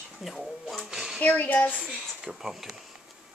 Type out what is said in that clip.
No. Harry does. Good pumpkin.